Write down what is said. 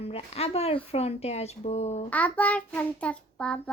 আমরা আবার ফ্রন্টে আসব। আবার ফ্রন্টে বাবা।